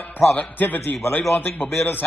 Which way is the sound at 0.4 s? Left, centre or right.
Left.